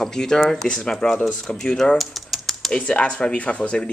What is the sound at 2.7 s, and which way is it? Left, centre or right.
Speech, left.